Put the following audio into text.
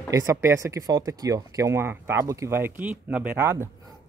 Essa peça que falta aqui, ó, que é uma tábua que vai aqui na beirada.